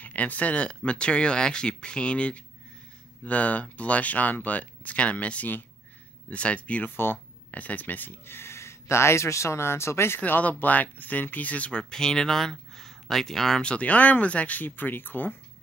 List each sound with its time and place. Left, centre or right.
0.0 s speech: left
10.2 s speech: left
11.9 s speech: centre
13.6 s speech: left